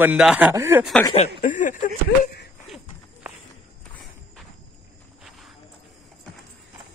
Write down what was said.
बंदा। पकड़।